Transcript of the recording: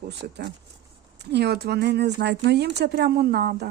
Вкусите. І от вони не знають. Ну, їм це прямо надо.